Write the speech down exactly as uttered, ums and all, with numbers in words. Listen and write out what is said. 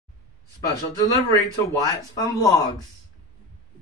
Special delivery to Wyatt's Fun Vlogs.